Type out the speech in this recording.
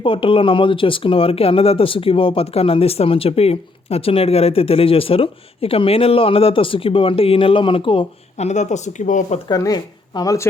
పోర్టల్లో నమోదు చేసుకున్న వారికి అన్నదాత సుఖీభవ పథకాన్ని అందిస్తామని చెప్పి అచ్చెన్నాయుడు గారు అయితే తెలియజేశారు. ఇక మే నెలలో అన్నదాత సుఖీభవ అంటే ఈ నెలలో మనకు అన్నదాత సుఖీభవ పథకాన్ని అమలు.